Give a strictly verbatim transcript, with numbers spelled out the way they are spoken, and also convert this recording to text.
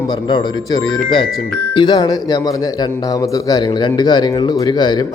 ബമ്പറിന്റെ അവിടെ ഒരു ചെറിയൊരു പാച്ച് ഉണ്ട്. ഇതാണ് ഞാൻ പറഞ്ഞ രണ്ടാമത്തെ കാര്യങ്ങൾ. രണ്ട് കാര്യങ്ങളിൽ ഒരു കാര്യം.